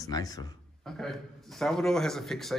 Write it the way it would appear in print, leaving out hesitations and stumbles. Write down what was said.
It's nicer. Okay. Salvador has a fixation.